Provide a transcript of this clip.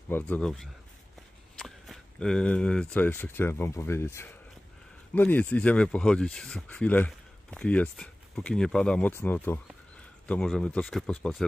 Bardzo dobrze. Co jeszcze chciałem wam powiedzieć? No nic, idziemy pochodzić chwilę, póki nie pada mocno, to możemy troszkę pospacerować.